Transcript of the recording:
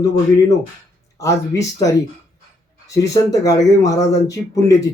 बंधू भगिनीनो, आज 20 तारीख, श्रीसंत गाडगे महाराजांची पुण्यतिथी.